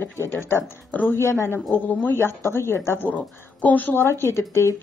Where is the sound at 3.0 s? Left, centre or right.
Left.